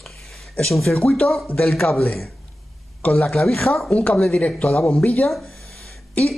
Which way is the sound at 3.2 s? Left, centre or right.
Centre.